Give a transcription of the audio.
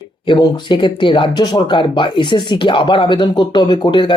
এবং সেক্ষেত্রে রাজ্য সরকার বা এসএসসিকে আবার আবেদন করতে হবে কোর্টের কাছে।